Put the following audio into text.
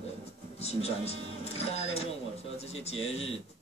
的新专辑。大家都问我说这些节日。